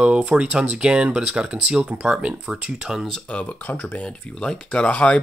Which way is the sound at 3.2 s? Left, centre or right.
Left.